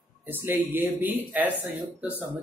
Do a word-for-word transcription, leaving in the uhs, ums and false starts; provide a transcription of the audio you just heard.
इसलिए ये भी असंयुक्त।